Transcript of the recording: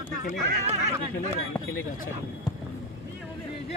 खेलेगा, खेलेगा, अच्छा खेलेगा।